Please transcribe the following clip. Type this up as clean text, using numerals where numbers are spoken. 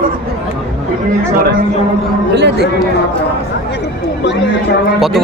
কত?